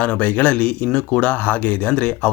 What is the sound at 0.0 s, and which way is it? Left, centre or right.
Speech, left.